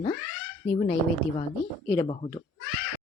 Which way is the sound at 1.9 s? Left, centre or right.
Centre.